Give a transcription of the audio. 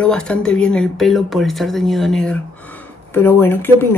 Bastante bien el pelo por estar teñido negro. Pero bueno, ¿qué opinas?